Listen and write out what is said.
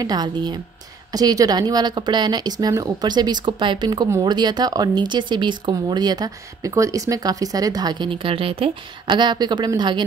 डालनी है। अच्छा, ये जो रानी वाला कपड़ा है ना, इसमें हमने ऊपर से भी इसको पाइपिंग को मोड़ दिया था और नीचे से भी इसको मोड़ दिया था, because इसमें काफ़ी सारे धागे निकल रहे थे। अगर आपके कपड़े में धागे